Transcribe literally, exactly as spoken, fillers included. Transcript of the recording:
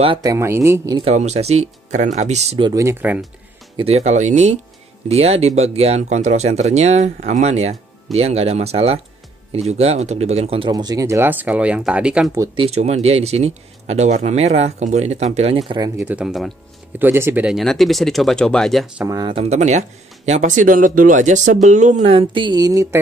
Tema ini, ini kalau menurut saya sih keren abis, dua-duanya keren gitu ya. Kalau ini dia di bagian kontrol centernya aman ya, dia nggak ada masalah. Ini juga untuk di bagian kontrol musiknya jelas. Kalau yang tadi kan putih, cuman dia di sini ada warna merah, kemudian ini tampilannya keren gitu teman-teman. Itu aja sih bedanya. Nanti bisa dicoba-coba aja sama teman-teman ya. Yang pasti download dulu aja sebelum nanti ini.